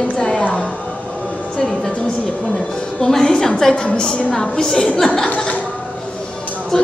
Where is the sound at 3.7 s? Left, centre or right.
Left.